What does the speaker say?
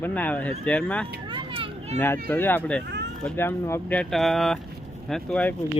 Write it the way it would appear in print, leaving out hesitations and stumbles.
બનાવે છે અત્યારમાં. ને આજ તો જો આપણે બદામનું અપડેટ નહોતું આપ્યું.